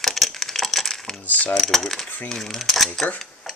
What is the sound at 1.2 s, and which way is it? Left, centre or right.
Mechanisms, left.